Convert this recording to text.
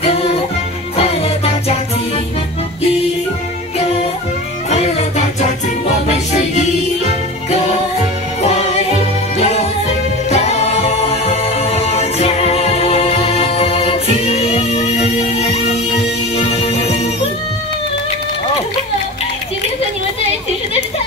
个快乐大家庭，一个快乐大家庭，我们是一个快乐大家庭。今天和你们在一起实在是太。